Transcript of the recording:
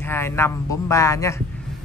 2543 nha.